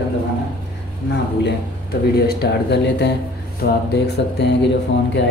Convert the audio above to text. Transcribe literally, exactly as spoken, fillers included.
दबाना ना भूलें। तो वीडियो स्टार्ट कर लेते हैं। तो आप देख सकते हैं कि जो फ़ोन के।